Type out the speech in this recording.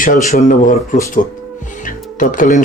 বিশাল সৈন্যবহর প্রস্তুত। তৎকালীন।